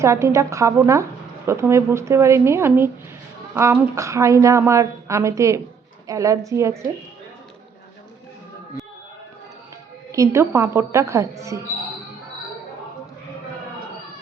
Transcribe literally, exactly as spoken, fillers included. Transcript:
চাটনিটা খাবো না, প্রথমে বুঝতে পারিনি, আমি আম খাই না, আমার আমেতে অ্যালার্জি আছে, কিন্তু পাঁপড়টা খাচ্ছি।